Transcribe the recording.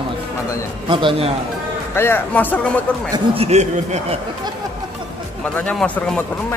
Mas? Matanya. Matanya. Kayak monster ngemut permen. Anjir, bener. Matanya monster ngemut permen.